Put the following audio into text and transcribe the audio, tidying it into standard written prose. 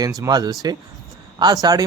રેન્જમાં જ હશે. આ સાડી.